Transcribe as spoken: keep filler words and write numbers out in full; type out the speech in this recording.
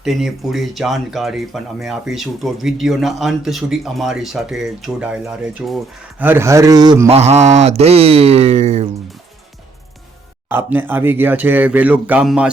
તેની પૂરી જાણકારી પણ અમે આપીશું, તો વિડીયોના અંત સુધી અમારી સાથે જોડાયેલા રહેજો. હર હર મહાદેવ. આપને આવી ગયા છે વેલુક ગામમાં.